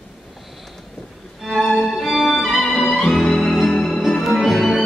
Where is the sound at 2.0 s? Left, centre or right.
Centre.